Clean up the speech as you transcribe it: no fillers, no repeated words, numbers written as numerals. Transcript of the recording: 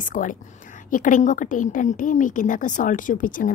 తీసుకోవాలి. ఇక్కడ ఇంకొకటి ఏంటంటే మీకు ఇందాక సాల్ట్ చూపించాను.